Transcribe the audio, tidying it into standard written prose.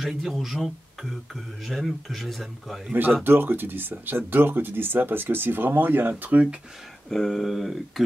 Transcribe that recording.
J'aille dire aux gens que j'aime, que je les aime, quoi. Mais j'adore que tu dises ça. J'adore que tu dises ça parce que si vraiment il y a un truc que